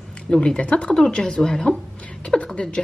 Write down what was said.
لوليداتنا، تقدروا تجهزوها لهم كيما تقدر.